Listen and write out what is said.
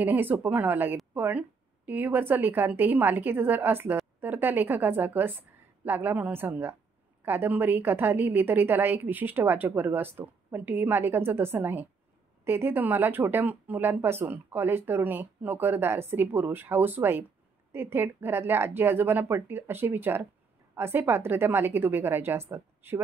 लिहिणं हे सोपं म्हणावं लागेल. पण टीव्हीवरचं लिखाण, तेही मालिकेचं जर असलं तर त्या लेखकाचा कस लागला म्हणून समजा. कादंबरी, कथा लिहिली तरी त्याला एक विशिष्ट वाचकवर्ग असतो. पण टीव्ही मालिकांचं तसं नाही. तेथे तुम्हाला छोट्या मुलांपासून कॉलेज तरुणी, नोकरदार स्त्री-पुरुष, हाऊसवाईफ ते थेट घरातल्या आजी-आजोबांना पटतील असे विचार, असे पात्र त्या मालिकेत उभे करायचे असतात. शिवाय.